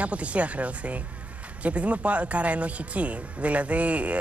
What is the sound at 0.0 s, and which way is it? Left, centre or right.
Speech, right.